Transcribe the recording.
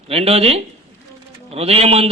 రెండోది హృదయమందు.